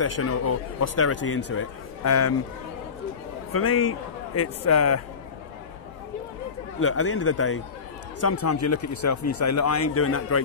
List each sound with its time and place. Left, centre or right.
0.0 s speech: left
3.5 s speech: left
6.8 s speech: left
8.2 s speech: left